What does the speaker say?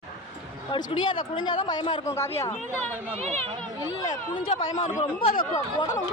குடியாத, குனிஞ்சாதான் பயமா இருக்கும் காவியா. இல்ல, குனிஞ்சா பயமா இருக்கும் ரொம்ப. அதை உடல.